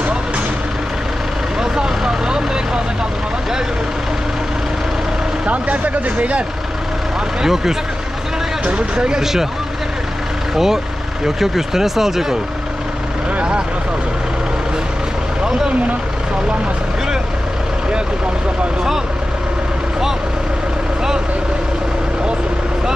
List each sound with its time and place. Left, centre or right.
1.6 s vehicle: centre
5.5 s speech: right
7.4 s speech: centre
8.6 s speech: right
9.2 s speech: centre
10.5 s speech: centre
15.4 s vehicle: centre